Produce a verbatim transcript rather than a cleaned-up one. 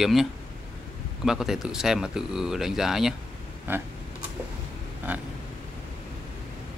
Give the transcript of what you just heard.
Nhé. Các bác có thể tự xem và tự đánh giá nhé. Đấy. Đấy.